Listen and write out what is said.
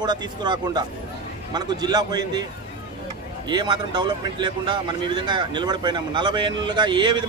కూడా తీసుకురాకుండా మనకు జిల్లా పోయింది, ఏ మాత్రం డెవలప్మెంట్ లేకుండా మనం ఈ విధంగా నిలబడిపోయినాము. 40 ఏళ్ళుగా ఏ విధమైన.